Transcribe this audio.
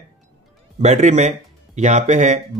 Battery में यहाँ पे है।